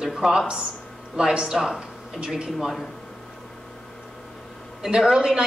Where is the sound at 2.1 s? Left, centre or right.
Right.